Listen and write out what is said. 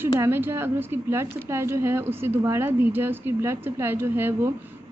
Damage है, अगर उसकी ब्लड सप्लाई जो है उससे दोबारा दी जाए, उसकी ब्लड सप्लाई जो है वो।